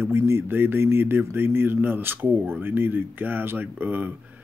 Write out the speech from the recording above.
They need another scorer. They needed guys like.